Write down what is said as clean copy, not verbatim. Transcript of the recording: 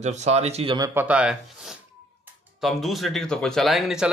जब सारी चीज़ हमें पता है तो हम दूसरी ट्रिक तो कोई चलाएंगे नहीं।